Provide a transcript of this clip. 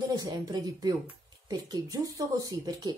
Sempre di più, perché è giusto così, perché.